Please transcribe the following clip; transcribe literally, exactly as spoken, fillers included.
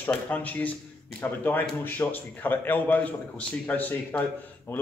Straight punches, we cover diagonal shots, we cover elbows, what they call siko siko, and we'll